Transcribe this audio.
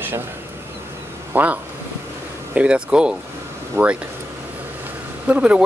Wow. Maybe that's gold. Right. A little bit of